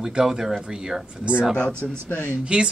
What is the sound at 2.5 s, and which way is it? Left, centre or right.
Speech, right.